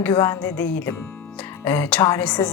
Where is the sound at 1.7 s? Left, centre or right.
Left.